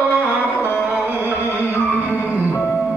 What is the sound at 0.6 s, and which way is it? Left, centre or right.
Chant, left.